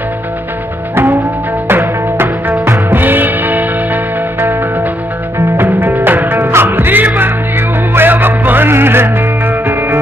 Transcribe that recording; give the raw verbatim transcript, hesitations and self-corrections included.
I'm leaving you with a bungee.